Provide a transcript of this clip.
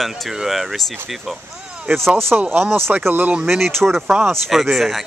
To receive people. It's also almost like a little mini Tour de France for the...